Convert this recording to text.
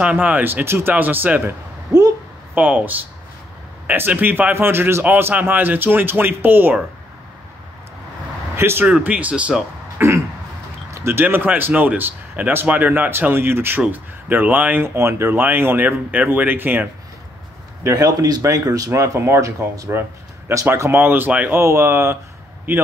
Highs in 2007. Whoop, false. S&P 500 is all-time highs in 2024. History repeats itself. The Democrats notice, and that's why they're not telling you the truth. They're lying on every way they can. They're helping these bankers run for margin calls, bro. That's why Kamala's like, oh,